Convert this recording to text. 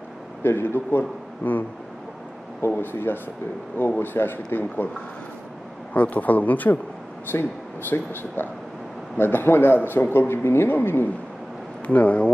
Perdido o corpo. Ou você acha que tem um corpo? Eu tô falando contigo. Sim, eu sei que você tá. Mas dá uma olhada, você é um corpo de menina ou menino? Não, é um